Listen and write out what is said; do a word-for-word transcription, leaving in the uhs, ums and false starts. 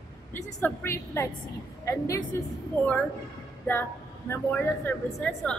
This is the free flexi, and this is for the memorial services. So